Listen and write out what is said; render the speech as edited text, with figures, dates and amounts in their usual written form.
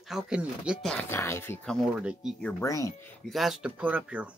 How can you get that guy if he come over to eat your brain? You got to put up your